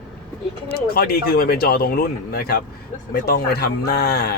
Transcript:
อีกครึ่งหนึ่ง ข้อดีคือมันเป็นจอตรงรุ่นนะครับ ไม่ต้องไปทำหน้า